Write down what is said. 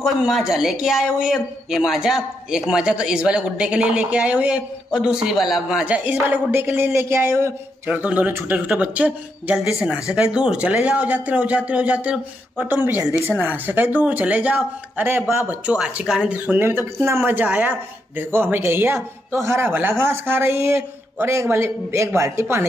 कोई माजा लेके आए हुए, ये माजा, एक माजा तो इस वाले गुड्डे के लिए लेके आए हुए और दूसरी वाला माजा इस वाले गुड्डे के लिए लेके आए हुए। चलो तुम दोनों छोटे छोटे बच्चे जल्दी से नहा से कहीं दूर चले जाओ, जाते रहो जाते रहो जाते रहो, और तुम भी जल्दी से नहा से कहीं दूर चले जाओ। अरे वाह बच्चों, आज की कहानी सुनने में तो कितना मजा आया। देखो हमें गैया तो हरा भला घास खा रही है और एक बाल्टी पानी।